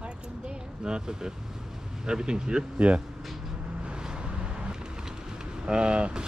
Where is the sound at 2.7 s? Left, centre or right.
Right.